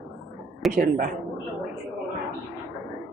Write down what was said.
Ba?